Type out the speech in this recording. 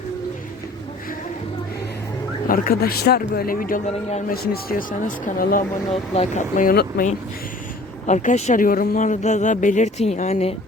Arkadaşlar, böyle videoların gelmesini istiyorsanız kanala abone olup like atmayı unutmayın. Arkadaşlar, yorumlarda da belirtin yani.